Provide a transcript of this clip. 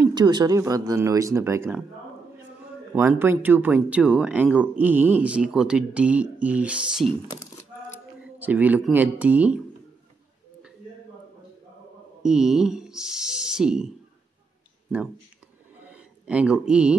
2, sorry about the noise in the background. 1.2.2, angle E is equal to DEC. So if you're looking at D, E, C, no, angle E.